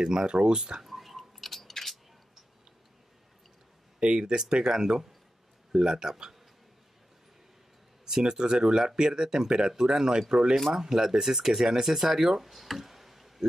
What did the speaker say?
Es más robusta. E ir despegando la tapa. Si nuestro celular pierde temperatura, no hay problema. Las veces que sea necesario,